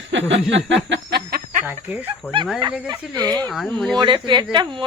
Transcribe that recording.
কালকে শোল মাছ লেগেছিল, আমি মনে করেছিলাম যে মরে পেটটা।